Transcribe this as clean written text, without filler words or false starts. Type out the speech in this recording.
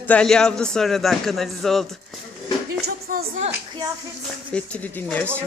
Dalya abla sonradan kanalize oldu. Dün çok fazla kıyafet Betül'ü dinliyoruz.